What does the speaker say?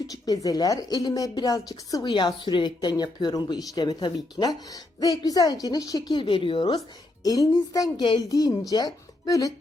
Küçük bezeler, elime birazcık sıvı yağ sürerekten yapıyorum bu işlemi tabii ki ne. Ve güzelce şekil veriyoruz. Elinizden geldiğince böyle.